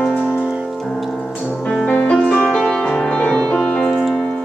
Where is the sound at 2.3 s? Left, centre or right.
Centre.